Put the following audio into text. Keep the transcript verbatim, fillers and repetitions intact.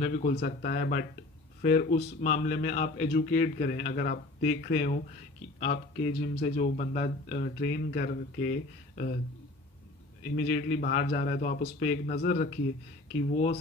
में भी खुल सकता है, बट फिर उस मामले में आप एजुकेट करें। अगर आप देख रहे हो कि आपके जिम से जो बंदा ट्रेन करके इमीडिएटली बाहर जा रहा है, तो आप उस पर एक नज़र रखिए कि वो।